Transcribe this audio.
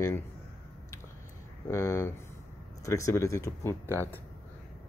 Flexibility to put that.